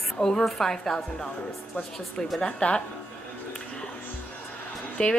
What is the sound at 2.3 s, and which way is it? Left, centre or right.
Speech, centre.